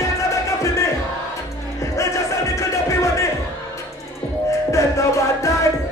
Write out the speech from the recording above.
Them no bad like.